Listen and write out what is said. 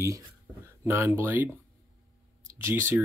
9 blade G-Series.